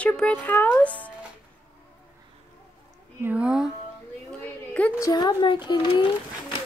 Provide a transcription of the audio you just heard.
Gingerbread house? No. Good job, Markeli.